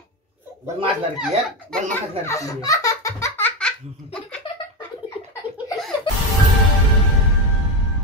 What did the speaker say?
बदमाश लड़की है, बदमाश लड़की है।